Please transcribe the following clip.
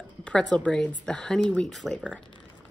Pretzel braids, the honey wheat flavor.